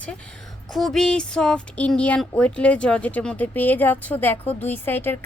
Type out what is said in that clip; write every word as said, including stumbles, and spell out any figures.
খুবই soft Indian weightless জর্জেটের মধ্যে পেয়ে যাচ্ছ। দেখো, দুই সাইডের।